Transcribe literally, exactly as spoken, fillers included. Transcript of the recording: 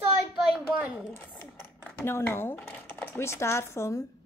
Start by ones. No, no, we start from.